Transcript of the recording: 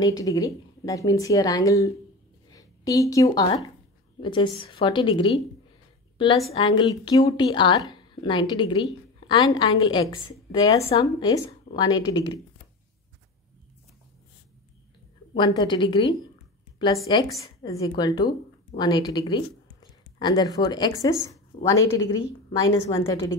180 degree. That means here angle TQR, which is 40 degree, plus angle QTR 90 degree, and angle X, their sum is 180 degree. 130 degree plus X is equal to 180 degree, and therefore X is 180 degree minus 130 degree.